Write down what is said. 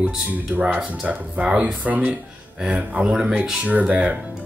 To derive some type of value from it. And I want to make sure that